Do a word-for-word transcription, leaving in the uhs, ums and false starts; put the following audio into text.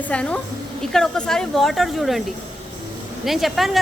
చేశాను. ఇక్కడ ఒకసారి వాటర్ చూడండి. నేను చెప్పాను కదా.